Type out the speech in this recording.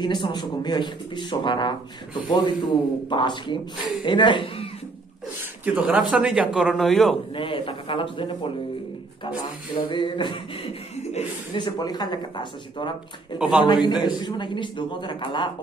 Είναι στο νοσοκομείο, έχει χτυπήσει σοβαρά. Το πόδι του πάσχει. Είναι. Και το γράψανε για κορονοϊό. Ναι, τα κακάλα του δεν είναι πολύ καλά. Δηλαδή είναι σε πολύ χάλια κατάσταση τώρα. Ελπίζουμε να γίνει συντομότερα καλά.